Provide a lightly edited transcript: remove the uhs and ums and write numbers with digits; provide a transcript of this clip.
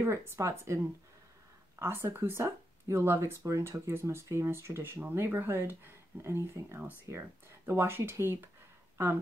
Favorite spots in Asakusa. You'll love exploring Tokyo's most famous traditional neighborhood and anything else here. The washi tape.